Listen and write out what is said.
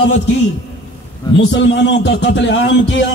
की, मुसलमानों का कत्ल आम किया।